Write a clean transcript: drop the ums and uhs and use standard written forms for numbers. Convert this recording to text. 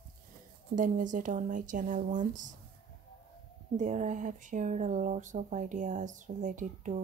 then visit on my channel once. There I have shared lots of ideas related to